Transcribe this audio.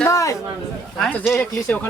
ভাই। আচ্ছা, যে এক লিসে ওখানে।